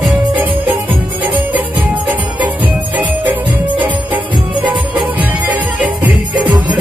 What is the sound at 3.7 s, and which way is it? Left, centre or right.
Music, centre.